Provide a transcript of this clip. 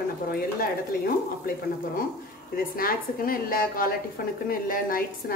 பண்ண போகிறோம். எல்லா இடத்துலையும் அப்ளை பண்ண போகிறோம். இது ஸ்நாக்ஸுக்குன்னு இல்லை, காலை டிஃபனுக்குன்னு இல்லை, நைட்.